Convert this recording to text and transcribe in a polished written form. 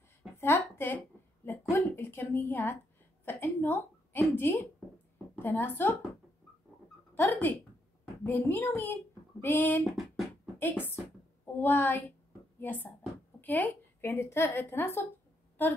ثابتة لكل الكميات، فإنه عندي تناسب طردي بين مين ومين؟ بين X و Y يا سادة. Okay، في عندي تناسب.